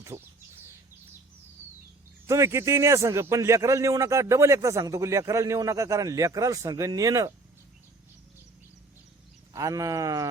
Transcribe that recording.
तुम्ही किती न्या संघ, पण लेकराला नेऊ नका. डबल एकदा सांगतो की लेकराला नेऊ नका, कारण लेकराला संघ नेणं आणि.